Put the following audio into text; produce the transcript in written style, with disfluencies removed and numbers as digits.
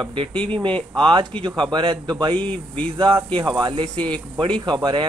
Update TV में आज की जो खबर है, दुबई वीज़ा के हवाले से एक बड़ी खबर है।